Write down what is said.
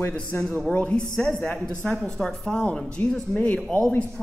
Away the sins of the world. He says that, and disciples start following him. Jesus made all these